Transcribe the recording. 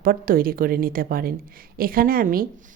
তৈরি করে নিতে পারেন। এখানে আমি